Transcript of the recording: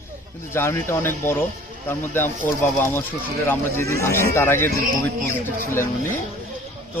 কিন্তু জার্নিটা অনেক বড়। তার মধ্যে ওর বাবা, আমার শ্বশুরের, আমরা যেদিন আসি তার আগের দিন কোভিড পজিটিভ ছিলেন উনি। তো।